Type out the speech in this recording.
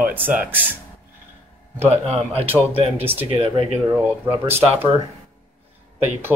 It sucks. But I told them just to get a regular old rubber stopper that you pull.